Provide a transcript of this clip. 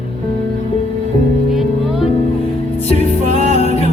ที่ฟ้า